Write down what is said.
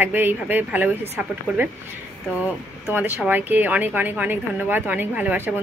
থাকবে, এইভাবে ভালোবেসে সাপোর্ট করবে। তো তোমাদের সবাইকে অনেক অনেক অনেক ধন্যবাদ, অনেক ভালোবাসা।